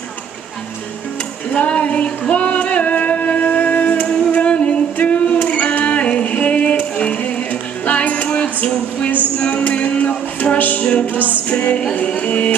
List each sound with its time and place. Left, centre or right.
1.5 s music: left
4.9 s a sound: left
5.5 s music: left
9.4 s music: left